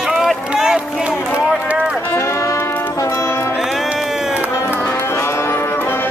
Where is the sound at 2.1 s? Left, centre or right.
Left.